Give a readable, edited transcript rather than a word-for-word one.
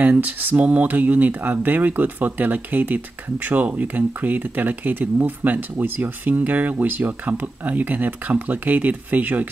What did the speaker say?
And small motor unit are very good for delicate control. You can create a delicate movement with your finger, you can have complicated facial.